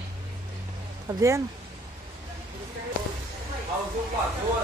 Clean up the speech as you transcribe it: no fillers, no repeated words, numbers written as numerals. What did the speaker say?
Tá vendo?